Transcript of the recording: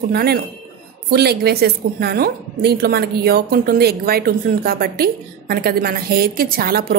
నేను full egg వేసేసుకుంటున్నాను. దీంట్లో మనకి యోక్ ఉంటుంది, ఎగ్ వైట్ ఉంటుంది కాబట్టి మనకి అది మన హెయిర్కి చాలా.